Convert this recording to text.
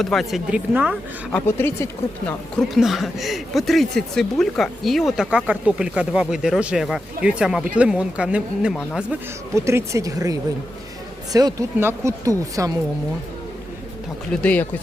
20 дрібна, а по 30 крупна. Крупна. По 30 цибулька і отака картопелька, два види, рожева. І оця, мабуть, лимонка, нема назви, по 30 гривень. Це отут на куту самому. Так, людей якось.